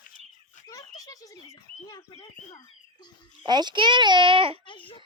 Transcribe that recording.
Давай хто швидше залізе. Ні, ходи сюди. Ешкіри.